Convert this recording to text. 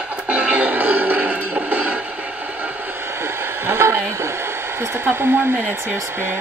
Okay, just a couple more minutes here, Spirit.